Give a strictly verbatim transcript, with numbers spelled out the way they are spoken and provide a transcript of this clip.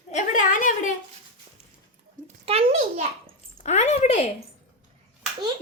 എവിടെ ആന? എവിടെ? കണ്ണില്ല. ആന എവിടെ? ഈ.